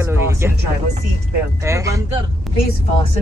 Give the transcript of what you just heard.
हो गई क्या? Driver seat belt. बंद कर। Please fasten.